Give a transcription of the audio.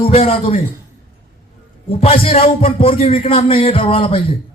उभे राहा तुम्ही. उपाशी राहू पण पोरगी विकणार नाही हे ठरवायला पाहिजे.